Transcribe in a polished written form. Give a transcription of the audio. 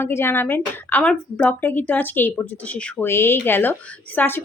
আমাকে জানাবেন। আমার ব্লগটা কিন্তু আজকে এই পর্যন্ত শেষ হয়েই গেল। সো আশা